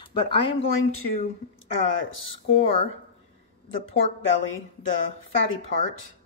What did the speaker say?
But I am going to score the pork belly, the fatty part.